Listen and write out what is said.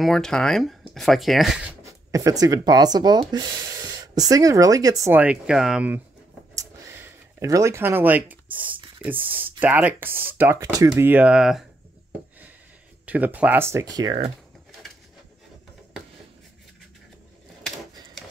More time, if I can, if it's even possible. This thing really gets like, it really kind of like is static stuck to the plastic here.